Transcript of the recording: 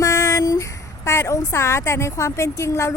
มาณ 8 องศาแต่ในความเป็นจริงเรา